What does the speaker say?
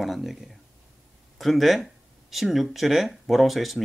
관한 얘기예요. 그런데 16절에 뭐라고 써 있습니까?